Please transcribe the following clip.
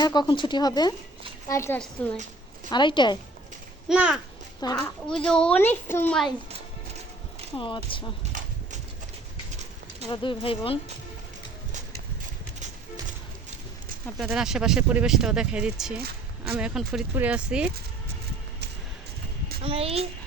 কখন ছুটি হবে? 8টার সময়। 2:30টায়? না, ওই যে অনেক সময়। ও আচ্ছা, ওরা দুই ভাই বোন। আপনাদের আশেপাশের পরিবেশটাও দেখাই দিচ্ছি। আমি এখন ফরিদপুরে আছি। আমরা এই।